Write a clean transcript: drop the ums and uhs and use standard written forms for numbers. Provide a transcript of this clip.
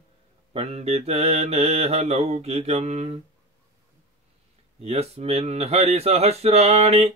पण्डितेनेह लौकिकम्। यस्मिन् हरिसहस्राणि।